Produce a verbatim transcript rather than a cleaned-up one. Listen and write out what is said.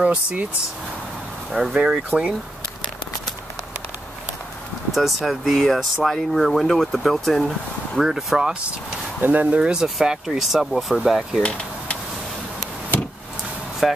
Row seats are very clean. It does have the uh, sliding rear window with the built-in rear defrost, and then there is a factory subwoofer back here.